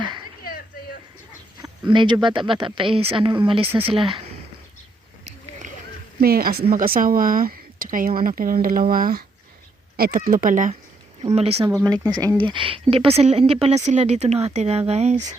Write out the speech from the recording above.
Medyo bata-bata pa is ano, umalis na sila. May mag-asawa, tsaka yung anak nilang dalawa. Ay, tatlo pala. Umalis na, bumalik na sa India. Hindi pala sila dito nakatira, guys.